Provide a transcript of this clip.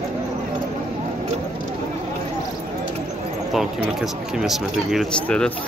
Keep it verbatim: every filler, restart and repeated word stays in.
عطاو كيما كيما سمعت قبيلة ستة آلاف.